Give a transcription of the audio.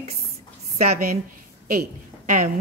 6, 7, 8. And